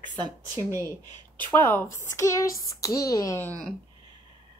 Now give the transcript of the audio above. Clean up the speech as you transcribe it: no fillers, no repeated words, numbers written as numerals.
Sent to me. 12, skier skiing.